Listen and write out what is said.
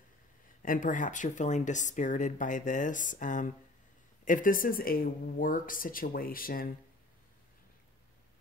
And perhaps you're feeling dispirited by this. If this is a work situation,